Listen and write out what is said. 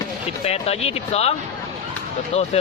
18-22โตโต้เสิร์ฟ